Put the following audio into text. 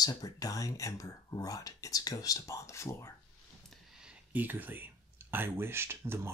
Separate dying ember wrought its ghost upon the floor. Eagerly I wished the.